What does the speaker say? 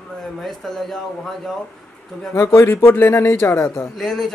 महेशतला जाओ, वहाँ जाओ, तो भी कोई रिपोर्ट लेना नहीं चाह रहा था। लेने।